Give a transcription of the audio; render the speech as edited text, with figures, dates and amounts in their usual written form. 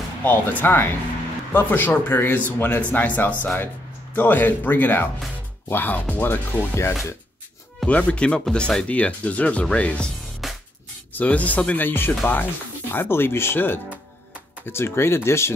all the time, but for short periods when it's nice outside, go ahead, bring it out. Wow, what a cool gadget. Whoever came up with this idea deserves a raise. So is this something that you should buy? I believe you should. It's a great addition.